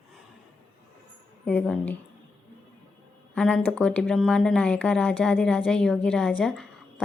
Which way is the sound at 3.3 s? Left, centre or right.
Centre.